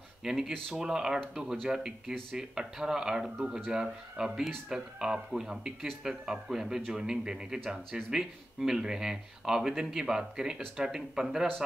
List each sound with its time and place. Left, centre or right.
0.2 s speech: centre